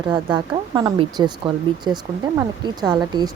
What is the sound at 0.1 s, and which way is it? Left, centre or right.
A woman's voice, centre.